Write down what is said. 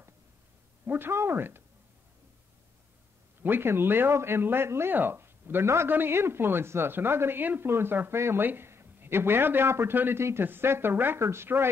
We're tolerant. We can live and let live. They're not going to influence us. They're not going to influence our family. If we have the opportunity to set the record straight,